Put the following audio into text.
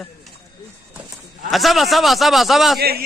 शाबाश शाबाश शाबाश शाबाश।